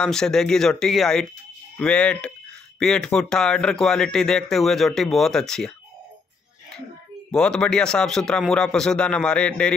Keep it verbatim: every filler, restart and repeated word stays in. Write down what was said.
से देगी। झोटी की हाइट, वेट, पीठ पुट्ठा, अडर क्वालिटी देखते हुए झोटी बहुत अच्छी है, बहुत बढ़िया साफ सुथरा मुरा पशुधन हमारे डेयरी।